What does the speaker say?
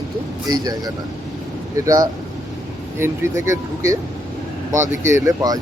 কিন্তু এই জায়গাটা, এটা এন্ট্রি থেকে ঢুকে বাঁদিকে এলে পাওয়া।